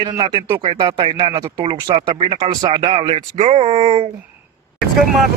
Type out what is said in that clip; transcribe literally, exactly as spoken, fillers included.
Na natin to kay tatay na natutulog sa tabi ng kalsada. Let's go! Let's go, mga.